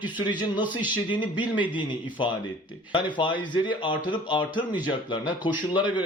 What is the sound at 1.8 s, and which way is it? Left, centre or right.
A man's voice, centre.